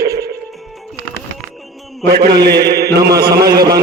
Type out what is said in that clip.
ಒಟ್ಟಿನಲ್ಲಿ ನಮ್ಮ ಸಮಾಜದ.